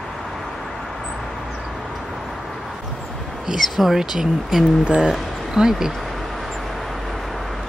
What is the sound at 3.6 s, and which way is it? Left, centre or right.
Speech, centre.